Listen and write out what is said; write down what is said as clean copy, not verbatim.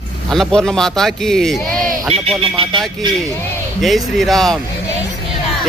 అన్నపూర్ణ మాతాకి, అన్నపూర్ణ మాతాకి జై శ్రీరామ్.